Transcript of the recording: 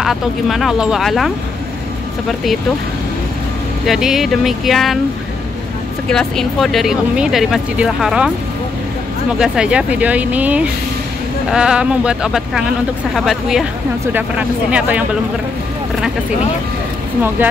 Atau gimana, Allahu alam. Seperti itu. Jadi demikian sekilas info dari Umi dari Masjidil Haram. Semoga saja video ini membuat obat kangen untuk sahabatku ya yang sudah pernah kesini atau yang belum pernah kesini. Semoga.